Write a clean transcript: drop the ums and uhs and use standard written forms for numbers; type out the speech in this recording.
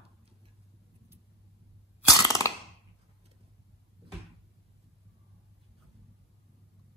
(no speech)